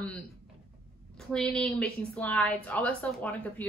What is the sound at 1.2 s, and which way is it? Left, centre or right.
A woman's voice, centre.